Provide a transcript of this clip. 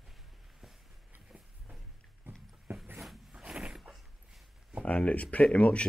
And it's pretty much